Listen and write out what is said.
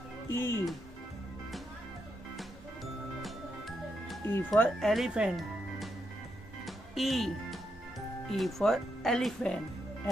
E. E for elephant. E. E for elephant.